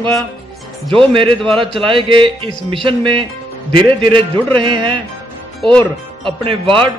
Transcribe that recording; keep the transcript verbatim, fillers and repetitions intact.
जो मेरे द्वारा चलाए गए इस मिशन में धीरे धीरे जुड़ रहे हैं और अपने वार्ड।